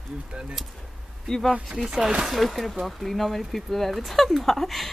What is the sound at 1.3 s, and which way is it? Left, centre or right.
Speech, centre.